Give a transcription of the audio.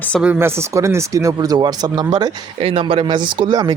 হোয়াটসঅ্যাপে মেসেজ করেন, স্ক্রিনের উপরে যে হোয়াটসঅ্যাপ নাম্বারে, এই নাম্বারে মেসেজ করলে আমি।